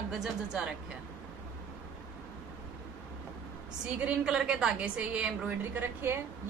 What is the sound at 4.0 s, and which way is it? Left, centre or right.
A woman's voice, centre.